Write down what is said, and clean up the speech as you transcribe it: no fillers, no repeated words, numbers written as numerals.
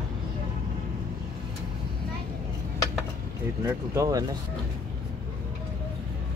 एक नट टूटा हुआ है ना।